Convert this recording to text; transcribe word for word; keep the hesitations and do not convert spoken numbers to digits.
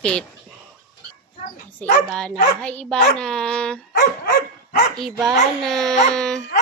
Kit. Si Ivana. Hi, Ivana. Ivana.